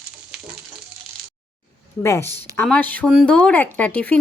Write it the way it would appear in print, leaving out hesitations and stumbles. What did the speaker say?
ব্যাস, আমার সুন্দর একটা টিফিন।